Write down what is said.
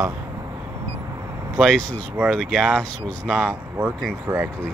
Places where the gas was not working correctly.